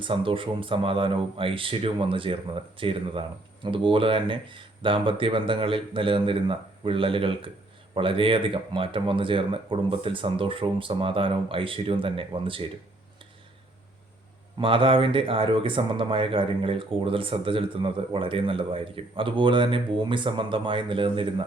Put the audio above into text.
സന്തോഷവും സമാധാനവും ഐശ്വര്യവും വന്നു ചേരുന്നതാണ്. അതുപോലെ തന്നെ ദാമ്പത്യ ബന്ധങ്ങളിൽ നിലനിന്നിരുന്ന വിള്ളലുകൾക്ക് വളരെയധികം മാറ്റം വന്നു ചേർന്ന് കുടുംബത്തിൽ സന്തോഷവും സമാധാനവും ഐശ്വര്യവും തന്നെ വന്നു ചേരും. മാതാവിന്റെ ആരോഗ്യ സംബന്ധമായ കാര്യങ്ങളിൽ കൂടുതൽ ശ്രദ്ധ ചെലുത്തുന്നത് വളരെ നല്ലതായിരിക്കും. അതുപോലെ തന്നെ ഭൂമി സംബന്ധമായി നിലനിന്നിരുന്ന